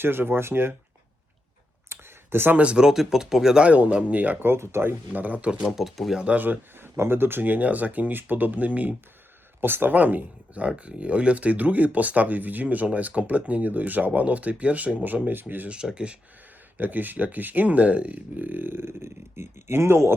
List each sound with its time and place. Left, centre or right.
0.0 s speech: right
1.9 s a sound: right
2.7 s speech: centre
3.7 s speech: right
4.4 s speech: right
5.1 s speech: right
5.6 s speech: centre
6.3 s speech: right
6.7 s speech: right
9.6 s speech: right
15.7 s speech: centre
16.7 s speech: right